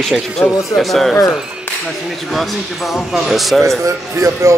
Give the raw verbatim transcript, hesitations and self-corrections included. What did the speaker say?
Appreciate you too. Yes, sir. Nice to meet you, boss. Nice to meet you, bro. Yes, sir. P F L.